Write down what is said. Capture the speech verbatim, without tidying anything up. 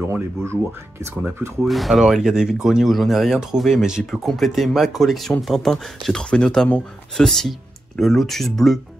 Durant les beaux jours, qu'est-ce qu'on a pu trouver? Alors il y a des vides-greniers où j'en ai rien trouvé, mais j'ai pu compléter ma collection de Tintin. J'ai trouvé notamment ceci, le Lotus bleu.